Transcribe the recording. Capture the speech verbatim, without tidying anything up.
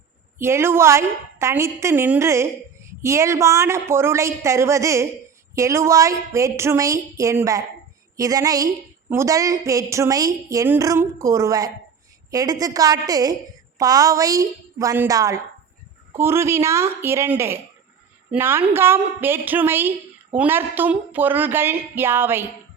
எழுவாய் தனித்து நின்று இயல்பான பொருளைத் தருவது எழுவாய் வேற்றுமை என்பர். இதனை முதல் வேற்றுமை என்றும் கூறுவர். எடுத்துக்காட்டு, பாவை வந்தாள். குறுவினா இரண்டு. நான்காம் வேற்றுமை உணர்த்தும் பொருள்கள் யாவை?